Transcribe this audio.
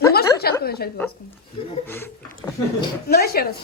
Ну, можеш спочатку почати, будь ласка. Ну, ще раз.